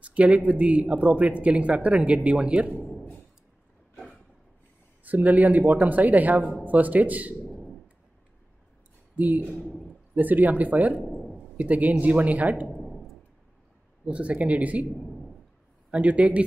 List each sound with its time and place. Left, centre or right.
0.0 s speech: right
2.9 s a sound: centre
5.0 s speech: right
9.1 s speech: right
11.1 s a sound: centre
11.5 s speech: right
12.6 s a sound: centre
14.0 s speech: centre
15.9 s speech: right